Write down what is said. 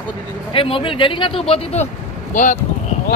Mobil jadi nggak tuh buat itu? Buat.